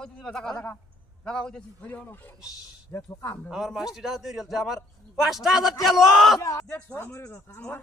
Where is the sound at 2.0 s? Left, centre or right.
Left.